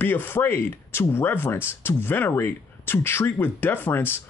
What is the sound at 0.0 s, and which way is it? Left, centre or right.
Speech, left.